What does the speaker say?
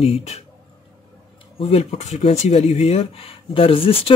Need. We will put frequency value here. The resistor.